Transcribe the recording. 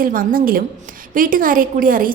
വന്നെങ്കിലും വീട്ടുകാരെ കൂടി.